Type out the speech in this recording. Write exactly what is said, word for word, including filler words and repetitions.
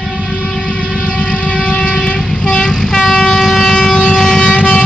(no speech)